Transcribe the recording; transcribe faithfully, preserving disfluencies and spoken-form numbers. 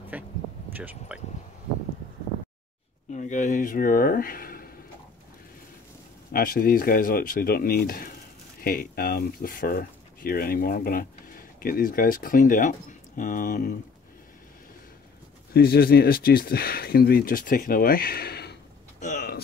Okay, cheers, bye. Alright guys, we are actually, these guys actually don't need hay, um, the fur here anymore. I'm gonna get these guys cleaned out. Um, these just need, this just can be just taken away. Uh,